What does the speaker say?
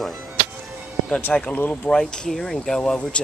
I'm going to take a little break here and go over to